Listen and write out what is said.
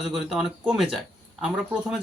কার্যকারিতা অনেক কমে যায়। আমরা প্রথমে